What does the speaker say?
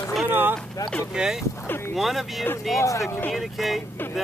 Run off, okay? One of you needs to communicate.